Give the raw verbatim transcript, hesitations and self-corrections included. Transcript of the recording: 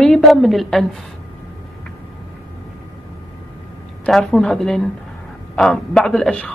قريبة من الأنف. تعرفون هذولين بعض الأشخاص.